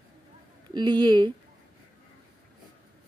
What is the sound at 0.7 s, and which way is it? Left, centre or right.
Speech, centre.